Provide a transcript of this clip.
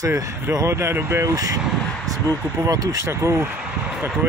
V dohledné době už si budu kupovat už takový.